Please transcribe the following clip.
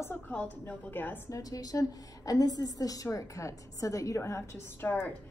Also called noble gas notation, and this is the shortcut so that you don't have to start